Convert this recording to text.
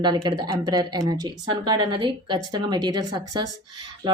ఉండాలి ఇక్కడ the Emperor energy. Sun card అనేది ఖచ్చితంగా మెటీరియల్ సక్సెస్.